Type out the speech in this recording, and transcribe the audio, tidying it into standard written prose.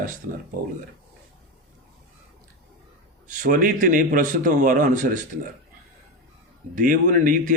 చేస్తున్నారు పౌలు గారు. స్వనీతిని ప్రస్తుతం వారు అనుసరిస్తున్నారు. దేవుని నీతి.